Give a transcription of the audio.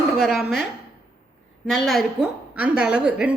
வராமல் நல்லா இருக்கும். அந்த அளவு.